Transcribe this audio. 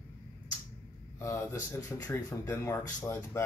This infantry from Denmark slides back.